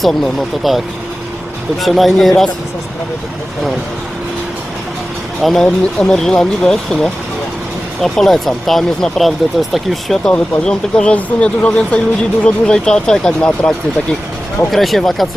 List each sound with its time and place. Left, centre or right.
0.0 s speech: centre
1.8 s speech: centre
5.4 s speech: centre
10.2 s speech: centre
14.7 s speech: centre